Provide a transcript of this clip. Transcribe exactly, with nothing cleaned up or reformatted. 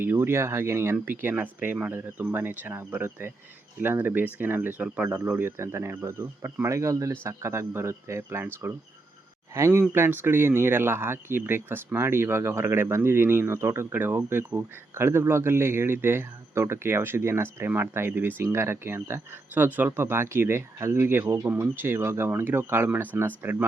Urea ಹಾಗೆಯೇ N P ಕೆಯನ್ನು spray ಮಾಡಿದ್ರೆ ತುಂಬಾ ಚೆನ್ನಾಗಿ ಬರುತ್ತೆ. ಇಲ್ಲಾಂದರೆ ಬೇಸಿಗೆನಲ್ಲಿ ಸ್ವಲ್ಪ ಡಲ್ ಹೊಡೆಯುತ್ತೆ ಅಂತಲೇ ಹೇಳ್ಬೋದು. ಬಟ್ ಮಳೆಗಾಲದಲ್ಲಿ ಸಖತ್ತಾಗಿ ಬರುತ್ತೆ ಪ್ಲ್ಯಾಂಟ್ಸ್ಗಳು. ಹ್ಯಾಂಗಿಂಗ್ ಪ್ಲ್ಯಾಂಟ್ಸ್ಗಳಿಗೆ ನೀರೆಲ್ಲ ಹಾಕಿ ಬ್ರೇಕ್ಫಾಸ್ಟ್ ಮಾಡಿ ಇವಾಗ ಹೊರಗಡೆ ಬಂದಿದ್ದೀನಿ. ಇನ್ನು ತೋಟದ ಕಡೆ ಹೋಗಬೇಕು. ಕಳೆದ ವ್ಲಾಗಲ್ಲೇ ಹೇಳಿದ್ದೆ ತೋಟಕ್ಕೆ ಔಷಧಿಯನ್ನು ಸ್ಪ್ರೇ ಮಾಡ್ತಾ ಇದ್ದೀವಿ ಸಿಂಗಾರಕ್ಕೆ ಅಂತ. ಸೊ ಅದು ಸ್ವಲ್ಪ ಬಾಕಿ ಇದೆ. ಅಲ್ಲಿಗೆ ಹೋಗೋ ಮುಂಚೆ ಇವಾಗ ಒಣಗಿರೋ ಕಾಳು ಮೆಣಸನ್ನು ಸ್ಪ್ರೆಡ್.